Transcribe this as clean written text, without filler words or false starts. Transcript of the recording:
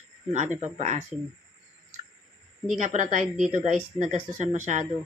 Yung ating pampaasim. Hindi nga pala tayo dito guys nagastusan masyado.